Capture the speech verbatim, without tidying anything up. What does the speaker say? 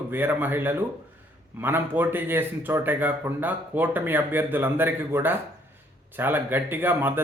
వీర మహిళలు మనం పోటీ చేసిన చోటే కాకుండా కూటమి అభ్యర్థులందరికీ కూడా చాలా గట్టిగా మద్దతు.